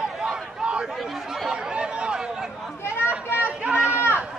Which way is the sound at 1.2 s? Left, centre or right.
Centre.